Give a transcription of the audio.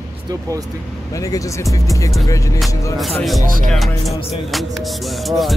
Still posting. My nigga just hit 50K. Congratulations on it. On camera, you know what I'm saying? Swear.